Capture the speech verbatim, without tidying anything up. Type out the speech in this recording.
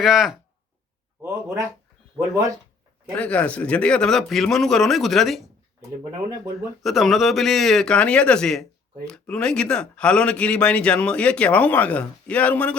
કાકા. ઓ ભૂરા, બોલ બોલ. અરે કા- જયંતિ કાકા, તમે તો ફિલ્મનું કરો ને ગુજરાતી? ફિલ્મ બનાવું ને, બોલ બોલ. તો તમને તો પેલી કહાની યાદ હશે. કઈ? પેલું નહીં ગીતા હાલો ને કીરીબાઈની જન્મ, એ કહેવા હું માગે એ હારું મને.